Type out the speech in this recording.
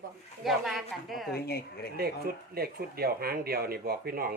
อย่าว่ากันเด้อ ตัวใหญ่คืออะไร เลขชุดเดียวหางเดียวนี่บอกพี่น้อง